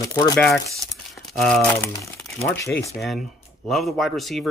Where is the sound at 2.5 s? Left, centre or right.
Centre.